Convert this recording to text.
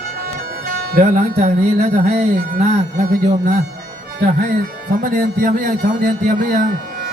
เดี๋ยวหลังจากนี้แล้วจะให้นาคนะคุณโยมนะ จะให้สามเณรเตรียมหรือยังสามเณรเตรียมหรือยัง?